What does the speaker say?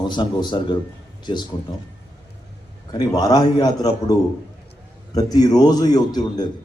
సంవత్సరానికి ఒకసారి చేసుకుంటాం. కానీ వారాహి యాత్ర అప్పుడు ప్రతిరోజు ఈ ఒత్తిడి ఉండేది.